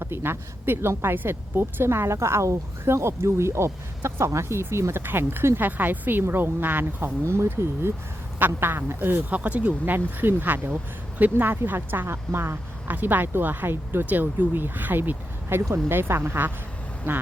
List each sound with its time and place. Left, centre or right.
0.0 s a woman's voice: right
9.3 s a woman's voice: right